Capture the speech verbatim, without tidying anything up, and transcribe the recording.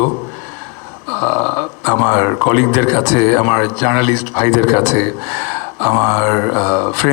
আমার কলিগদের কাছে, আমার জার্নালিস্ট ভাইদের কাছে, আমার।